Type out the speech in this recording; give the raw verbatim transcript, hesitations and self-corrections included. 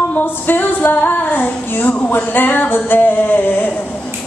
Almost feels like you were never there.